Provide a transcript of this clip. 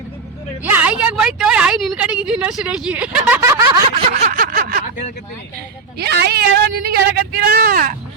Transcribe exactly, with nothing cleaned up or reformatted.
ಏ ಆಯ್ಗೆ ಯಾಕೆ ಬೈತೇವ? ಆಯ್ ನಿನ್ ಕಡೆಗೆ ಇದೀನಿ ಅಷ್ಟೇ. ಏ ಆಯಿ ಹೇಳೋ, ನಿನಗೆ ಹೇಳಕತ್ತೀರ.